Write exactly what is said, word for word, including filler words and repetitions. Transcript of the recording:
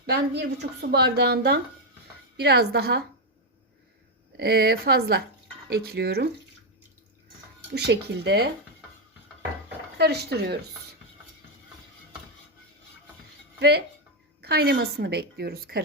Ben bir buçuk su bardağından biraz daha fazla ekliyorum. Bu şekilde karıştırıyoruz. Ve kaynamasını bekliyoruz.